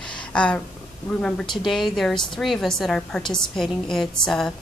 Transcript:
Remember, today there's three of us that are participating. It's